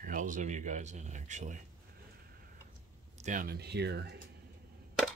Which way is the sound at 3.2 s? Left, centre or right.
Right.